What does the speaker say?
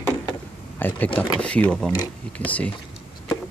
I picked up a few of them, you can see.